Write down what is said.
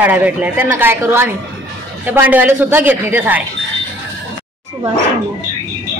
साड्या भेटल्या त्यांना काय करू आम्ही? त्या भांडेवाले सुद्धा घेत नाही त्या साड्या. सुभाष.